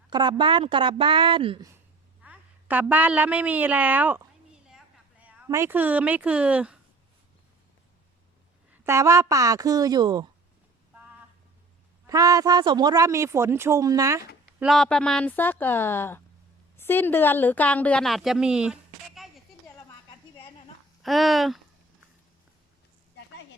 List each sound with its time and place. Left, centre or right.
0.1 s speech: centre
2.2 s a woman's voice: centre
8.7 s speech: centre
12.0 s speech: centre
14.6 s a woman's voice: centre
21.0 s speech: centre
23.2 s a sound: left